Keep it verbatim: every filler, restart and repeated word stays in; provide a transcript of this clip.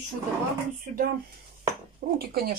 Еще добавлю сюда. Руки, конечно.